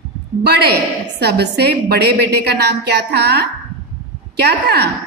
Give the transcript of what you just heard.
बड़े, सबसे बड़े बेटे का नाम क्या था? क्या था?